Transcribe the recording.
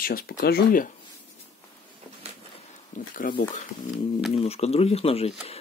Сейчас покажу я. Это коробок немножко других ножей.